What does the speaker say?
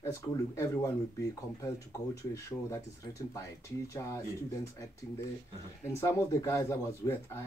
At school, everyone would be compelled to go to a show that is written by a teacher, students acting there. And some of the guys I was with, I